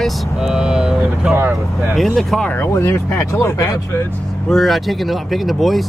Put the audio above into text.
In the car with Patch. In the car. Oh, and there's Patch. Hello, Patch. We're I'm taking the boys.